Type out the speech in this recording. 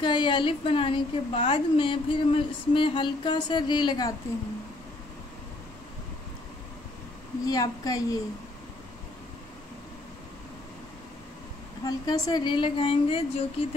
का ये अलिफ बनाने के बाद में फिर मैं इसमें हल्का सा रे लगाती हूँ। ये आपका ये हल्का सा रे लगाएंगे जो कि।